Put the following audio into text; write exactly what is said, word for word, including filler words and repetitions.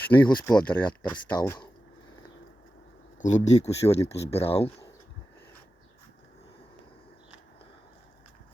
Господар я тепер став. Клубніку сьогодні позбирав.